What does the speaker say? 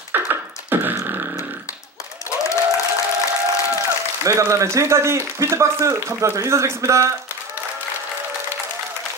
네, 감사합니다. 지금까지 비트박스 컴퓨터 인사드리겠습니다.